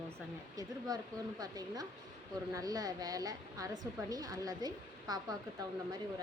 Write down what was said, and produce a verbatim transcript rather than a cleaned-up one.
சந்தோஷங்க. எதிர்பார்ப்புன்னு பார்த்தீங்கன்னா ஒரு நல்ல வேலை, அரசு பணி அல்லது பாப்பாவுக்கு தகுந்த மாதிரி ஒரு.